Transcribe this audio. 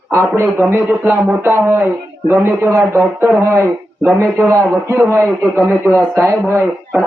આપણે ગમે તેટલા મોટા હોય, ગમે તેવા ડોક્ટર હોય, ગમે તેવા વકીલ હોય કે ગમે તેવા સાહેબ હોય, પણ.